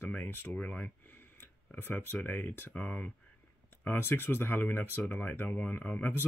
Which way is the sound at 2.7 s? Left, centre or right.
Centre.